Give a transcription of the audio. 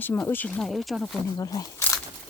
Tab sis mas wb tsis hlais, wb tso rau kuv niam nkawd hlais.